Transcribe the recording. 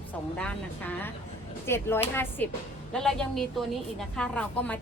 สองด้านนะคะ 750 แล้วเรายังมีตัวนี้อีกนะคะ เราก็มา